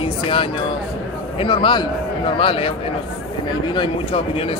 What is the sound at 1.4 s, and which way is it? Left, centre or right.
Speech, left.